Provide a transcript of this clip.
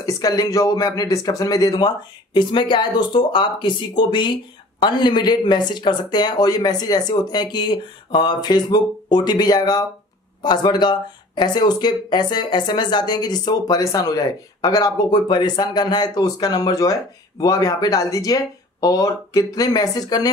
इसका लिंक जो है वो मैं अपने डिस्क्रिप्शन में दे दूंगा। इसमें क्या है दोस्तों, आप किसी को भी अनलिमिटेड मैसेज कर सकते हैं और ये मैसेज ऐसे होते हैं कि फेसबुक OTP जाएगा पासवर्ड का, ऐसे उसके ऐसे SMS जाते हैं कि जिससे वो परेशान हो जाए। अगर आपको कोई परेशान करना है तो उसका नंबर जो है वो आप यहाँ पे डाल दीजिए और कितने मैसेज करने।